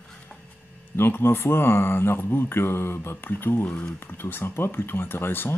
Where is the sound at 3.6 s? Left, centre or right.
Centre.